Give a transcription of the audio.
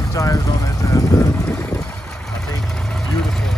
Tires on it, and I think beautiful.